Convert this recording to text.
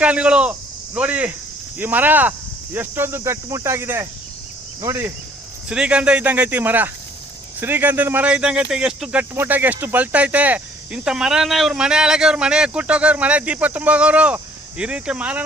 ಕಾಲನಿಗಳು ನೋಡಿ, ಈ ಮರ ಎಷ್ಟೊಂದು ಗಟ್ಟುಮುಟ್ಟಾಗಿದೆ ನೋಡಿ. ಶ್ರೀಗಂಧ ಇದ್ದಂಗೈತಿ ಈ ಮರ, ಶ್ರೀಗಂಧದ ಮರ ಇದ್ದಂಗೈತೆ. ಎಷ್ಟು ಗಟ್ಟುಮುಟ್ಟಾಗಿ ಎಷ್ಟು ಬಲ್ತೈತೆ. ಇಂಥ ಮರನ ಇವ್ರ ಮನೆ ಒಳಗೆ, ಇವ್ರ ಮನೆ ಕುಟ್ಟೋಗೋರು, ಮನೆ ದೀಪ ತುಂಬೋಗೋರು ಈ ರೀತಿ ಮರನ.